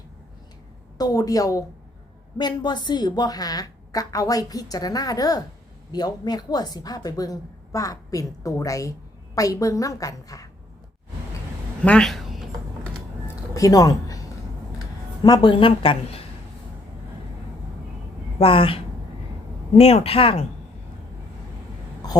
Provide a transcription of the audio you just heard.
โตเดียว แม่นบ่ซื้อบ่หาก็เอาไว้พิจารณาเด้อ เดี๋ยวแม่ครัวสิพาไปเบิงว่าเป็นโตใด ไปเบิงนำกันค่ะ มา พี่น้อง มาเบิงนำกัน ว่าแนวทาง